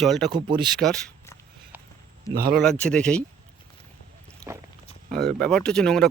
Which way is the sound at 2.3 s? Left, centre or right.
Right.